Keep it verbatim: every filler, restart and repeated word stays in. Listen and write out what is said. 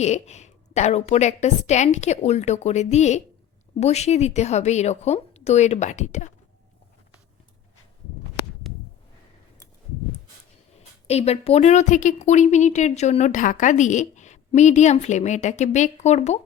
তার উপরে একটা স্ট্যান্ডকে উল্টো করে দিয়ে বসিয়ে দিতে হবে এরকম দইয়ের বাটিটা। এইবার পনেরো থেকে কুড়ি মিনিটের জন্য ঢাকা দিয়ে মিডিয়াম ফ্লেমে এটাকে বেক করব।